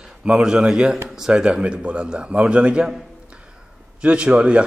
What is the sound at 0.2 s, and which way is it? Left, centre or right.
A man's voice, centre.